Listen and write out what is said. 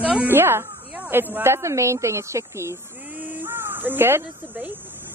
Yeah. That's the main thing is chickpeas. Good? And you put this to bake?